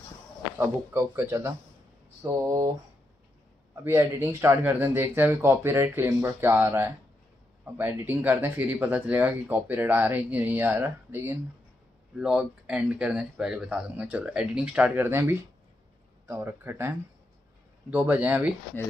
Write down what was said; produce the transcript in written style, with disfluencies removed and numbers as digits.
अब हुक्का हुक्का चला। सो अभी एडिटिंग स्टार्ट करते हैं, देखते हैं अभी कॉपीराइट क्लेम का क्या आ रहा है। अब एडिटिंग करते हैं फिर ही पता चलेगा कि कॉपीराइट आ रहा है कि नहीं आ रहा, लेकिन व्लॉग एंड करने से पहले बता दूंगा। चलो एडिटिंग स्टार्ट करते हैं अभी। तो रखा टाइम 2 बजे हैं अभी।